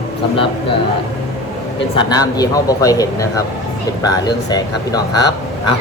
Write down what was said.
สำหรับ เป็นสัตว์น้ำที่เฮาบ่ค่อยเห็นนะครับ เป็นปลาเรืองแสงครับพี่น้องครับเอา